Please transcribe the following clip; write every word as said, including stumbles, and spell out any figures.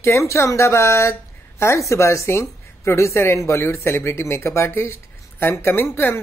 કેમ છો Ahmedabad? I am Subhash Singh, producer and Bollywood celebrity makeup artist. I am coming to.